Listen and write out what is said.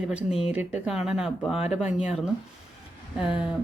പക്ഷെ നേരിട്ട് കാണാൻ അപാര ഭംഗിയായിരുന്നു.